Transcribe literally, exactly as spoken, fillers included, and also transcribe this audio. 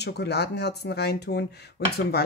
Schokoladenherzen reintun und zum